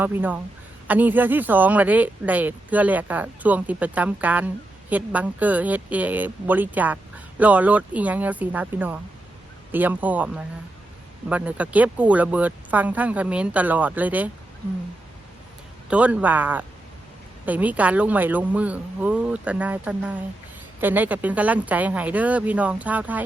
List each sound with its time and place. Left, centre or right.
0.0 s speech: centre
15.9 s speech: centre